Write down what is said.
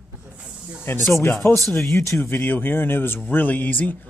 And so we've posted a YouTube video here, and it was really easy.